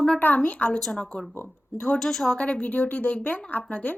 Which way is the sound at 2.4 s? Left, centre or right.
Left.